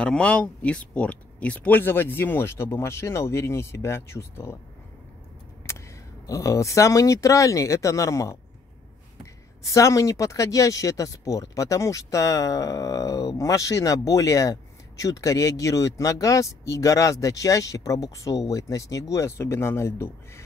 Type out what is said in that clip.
Нормал и спорт. Использовать зимой, чтобы машина увереннее себя чувствовала. Самый нейтральный — это нормал. Самый неподходящий — это спорт, потому что машина более чутко реагирует на газ и гораздо чаще пробуксовывает на снегу, и особенно на льду.